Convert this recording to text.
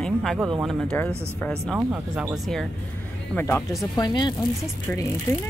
I go to the one in Madera. This is Fresno because I was here for my doctor's appointment. Oh, this is pretty.